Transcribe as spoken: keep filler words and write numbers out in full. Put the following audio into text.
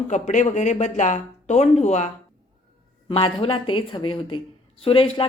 कपडे वगैरे बदला, तोंड धुवा. माधवला तेच हवे होते. सुरेशला.